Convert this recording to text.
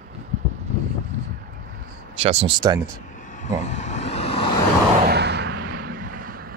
Сейчас он встанет. Вон.